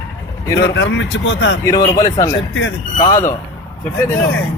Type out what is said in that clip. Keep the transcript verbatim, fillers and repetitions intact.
ఇరవై ధర్మం ఇచ్చిపోతా. ఇరవై రూపాయలు ఇస్తానులే. చెప్తే కదా. కాదు, చెప్పేది విను.